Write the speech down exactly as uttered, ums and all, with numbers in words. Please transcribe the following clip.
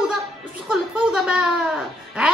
مش نقول لك فوضى ما.